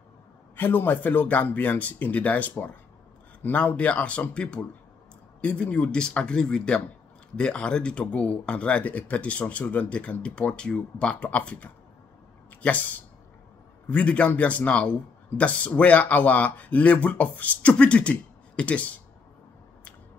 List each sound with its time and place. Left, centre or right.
0.6 s speech: left